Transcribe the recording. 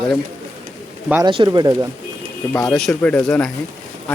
1200 रुपये डझन. 1200 रुपये डझन आहे.